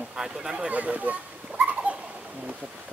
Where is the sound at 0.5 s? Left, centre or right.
Right.